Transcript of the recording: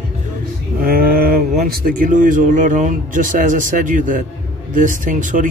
Once the glue is all around, just as I said you that this thing, sorry.